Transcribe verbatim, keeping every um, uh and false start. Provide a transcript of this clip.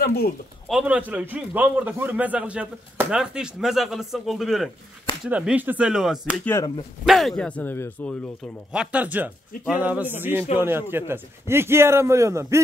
Bo'ldi. Obunachilar uchun yomg'irda ko'rib maza qilishyapti. Narxni eshitib maza qilishsin, qo'lda bering. Ichidan beshta saylayapsiz, ikki yarimni. Barakasini bersin, o'ylab o'tirma. Xotirjam. Mana bu sizga imkoniyat kattasi. Ikki yarim milliondan.